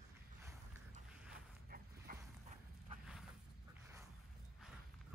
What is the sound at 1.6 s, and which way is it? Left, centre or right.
Dog, right.